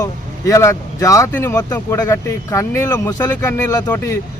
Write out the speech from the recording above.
ఇలా జాతిని మొత్తం కూడగట్టి కన్నీళ్ళ ముసలి కన్నీళ్లతోటి.